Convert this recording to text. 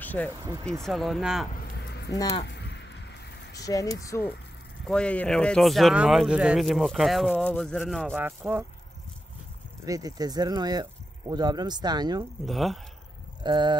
Uticalo na pšenicu koja je pred Evo to zrno, samu ajde da žetvu. Vidimo kako. Evo ovo zrno ovako. Vidite, zrno je u dobrom stanju. Da.